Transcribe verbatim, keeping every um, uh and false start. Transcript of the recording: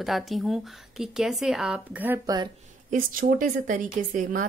बताती हूँ कि कैसे आप घर पर इस छोटे से तरीके से मात्र।